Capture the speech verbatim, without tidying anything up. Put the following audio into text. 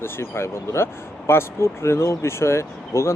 বাংলাদেশি ভাই বন্ধুরা, passport renew বিষয়ে ভোগান্তি।